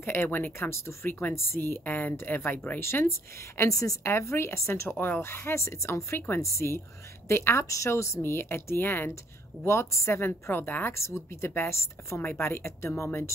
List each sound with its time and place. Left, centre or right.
0.0 s speech: left
0.7 s a woman's voice: left
2.8 s a woman's voice: left
4.1 s a woman's voice: left
4.9 s a woman's voice: left
7.6 s speech: left
8.2 s a woman's voice: left
9.7 s a woman's voice: left
10.5 s speech: left
10.9 s a woman's voice: left